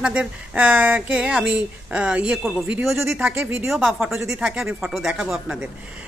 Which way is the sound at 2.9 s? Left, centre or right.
Right.